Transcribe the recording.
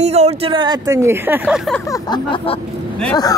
이거 올 줄 알았더니. 안 갔어? 네?